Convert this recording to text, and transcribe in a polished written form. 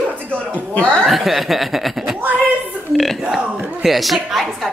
You have to go to work? What? No. Yeah, she. Like, I just got.